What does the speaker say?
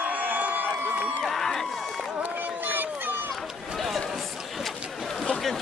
Fucking.